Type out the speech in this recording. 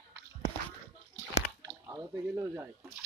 আড়তে গেলেও যায়।